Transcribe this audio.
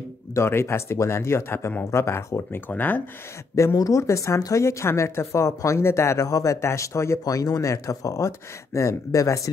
دارای پستی بلندی یا تپه ماورا برخورد می‌کنن. به مرور به سمت‌های کم ارتفاع، پایین دره ها و دشت‌های پایین اون ارتفاعات به وسیله.